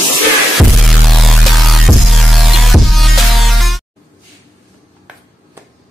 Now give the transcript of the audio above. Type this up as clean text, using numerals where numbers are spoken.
(no speech)